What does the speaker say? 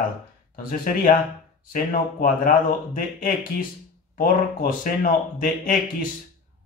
Entonces sería seno cuadrado de x por coseno de x.